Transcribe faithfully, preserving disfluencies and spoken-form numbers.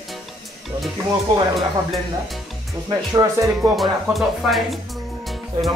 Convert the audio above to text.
So little more coconut we got for blender. Just make sure say the coconut cut up fine, so you don't